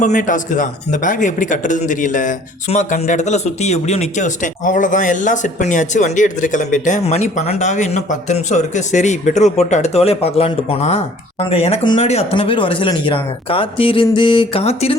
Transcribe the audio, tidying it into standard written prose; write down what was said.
ரொம்பவுமே டாஸ்க்கு தான். இந்த பேக்கை எப்படி கட்டுறதுன்னு தெரியல. சும்மா கண்ட இடத்துல சுற்றி எப்படியும் நிற்க வச்சிட்டேன். அவ்வளோதான், எல்லாம் செட் பண்ணியாச்சு. வண்டி எடுத்துகிட்டு கிளம்பிட்டேன். மணி 12ஆக இன்னும் 10 நிமிஷம் இருக்குது. சரி பெட்ரோல் போட்டு அடுத்த வேலையை பார்க்கலான்ட்டு போனால் அங்கே எனக்கு முன்னாடி அத்தனை பேர் வரிசையில் நிற்கிறாங்க. காத்திருந்து காத்திருந்து.